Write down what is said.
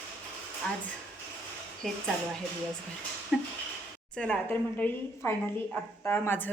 आज हेच चालू आहे दिवसभर. चला तर मंडळी, फायनली आत्ता माझं.